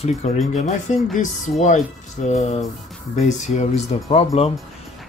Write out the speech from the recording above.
Flickering, and I think this white base here is the problem.